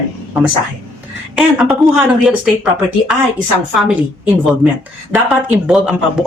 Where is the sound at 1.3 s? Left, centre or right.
Centre.